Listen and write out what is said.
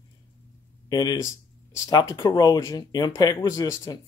And it is stop the corrosion, impact resistant,